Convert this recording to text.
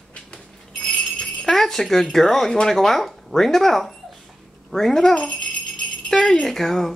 That's a good girl. You want to go out? Ring the bell. Ring the bell. There you go.